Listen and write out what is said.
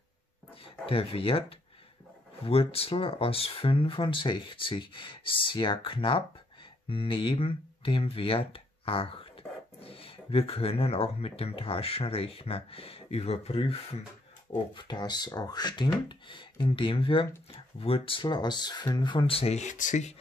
Der Wert Wurzel aus 65, sehr knapp neben dem Wert 8. Wir können auch mit dem Taschenrechner überprüfen, ob das auch stimmt, indem wir Wurzel aus 65